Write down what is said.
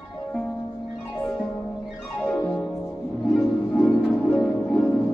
(no speech)